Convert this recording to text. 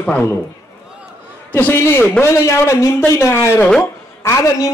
पाउनु। त्यसैले मैले यहाँबाट निम्तै नआएर हो, आज।